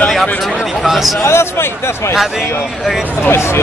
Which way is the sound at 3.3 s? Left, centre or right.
Left.